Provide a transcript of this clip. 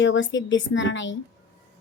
व्यवस्थित दिसणार नाही.